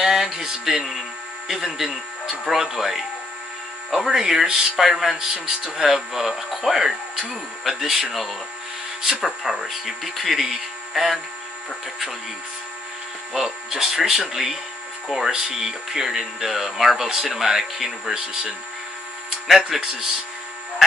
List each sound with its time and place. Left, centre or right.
0.0 s a sound: centre
1.5 s speech: centre
13.3 s speech: centre
19.4 s speech: centre